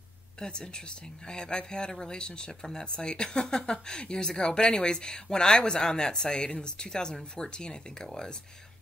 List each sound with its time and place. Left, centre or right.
0.4 s speech: left
1.9 s speech: centre
2.1 s speech: left